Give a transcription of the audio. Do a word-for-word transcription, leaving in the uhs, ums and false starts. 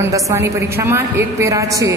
દસમાની પરીક્ષામાં એક પેરા છે.